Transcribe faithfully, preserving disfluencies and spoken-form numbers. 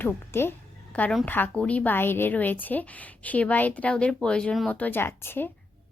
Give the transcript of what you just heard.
ঢুকতে, কারণ ঠাকুরই বাইরে রয়েছে, সেবায়েতরা ওদের প্রয়োজন মতো যাচ্ছে।